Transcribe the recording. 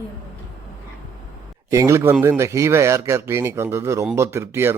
எங்களுக்கு வந்து இந்த ஹீவா ஏர் கேர் கிளினிக் வந்தது ரொம்ப திருப்தியாக.